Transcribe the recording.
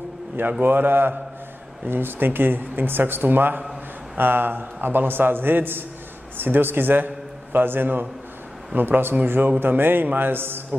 E agora a gente tem que se acostumar a balançar as redes, se Deus quiser, fazendo no próximo jogo também, mas o